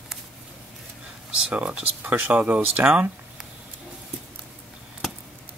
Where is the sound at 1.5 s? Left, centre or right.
Right.